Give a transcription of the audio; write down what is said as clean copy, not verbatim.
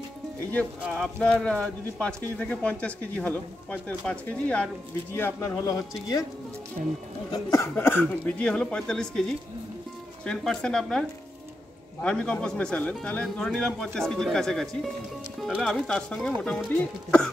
এই যে আপনার যদি 5 কেজি থেকে 50 কেজি হলো, 5 কেজি আর ভিজিয়ে আপনার হলো হচ্ছে গিয়ে ভিজিয়ে হলো 45 কেজি, 10% আপনার ভার্মি কম্পোস্ট মেশালেন, তাহলে ধরে নিলাম 50 কেজির কাছাকাছি। তাহলে আমি তার সঙ্গে মোটামুটি।